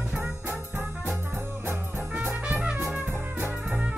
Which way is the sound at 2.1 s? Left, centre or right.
Right.